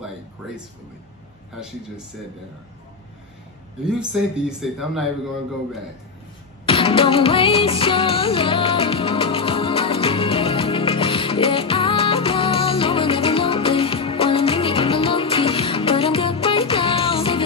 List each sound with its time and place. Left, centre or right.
4.1 s speech: centre
6.6 s music: centre